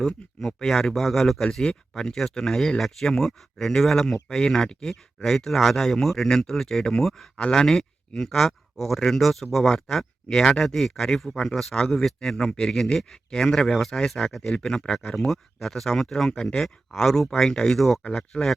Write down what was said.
36 విభాగాలు కలిసి పనిచేస్తున్నాయి. లక్ష్యము 2030 నాటికి రైతుల ఆదాయము రెండింతలు చేయడము. అలానే ఇంకా ఒక రెండో శుభవార్త, ఏడాది ఖరీఫ్ పంటల సాగు విస్తీర్ణం పెరిగింది. కేంద్ర వ్యవసాయ శాఖ తెలిపిన ప్రకారము గత సంవత్సరం కంటే 6.51 లక్షల.